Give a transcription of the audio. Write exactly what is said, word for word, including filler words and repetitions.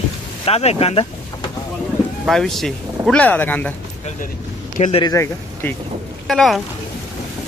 ताजा आहे कांदा? बावीसशे. कुठला आहे दादा कांदा? खेलदरीचा आहे का? ठीक आहे. चला.